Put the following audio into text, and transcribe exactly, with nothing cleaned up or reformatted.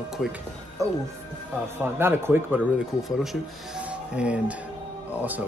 Quick, oh, uh, fun, not a quick, but a really cool photo shoot. And also